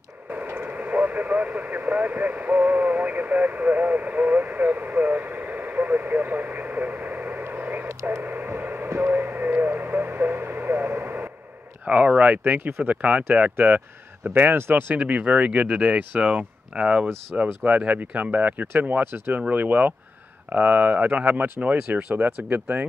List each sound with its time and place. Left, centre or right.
0.5 s speech: right
8.2 s radio: right
11.8 s speech: right
15.0 s speech: right
17.4 s speech: right